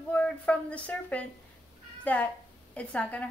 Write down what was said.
Word from the serpent that it's not going to